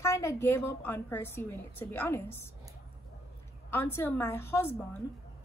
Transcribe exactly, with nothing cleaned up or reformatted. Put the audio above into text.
Kinda gave up on pursuing it, to be honest, until my husband